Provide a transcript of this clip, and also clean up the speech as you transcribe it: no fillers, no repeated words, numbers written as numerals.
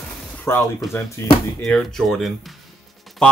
Proudly present to you the Air Jordan.